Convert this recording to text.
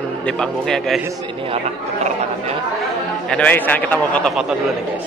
Di panggungnya guys, ini anak getar tangannya. Anyway, sekarang kita mau foto-foto dulu nih guys.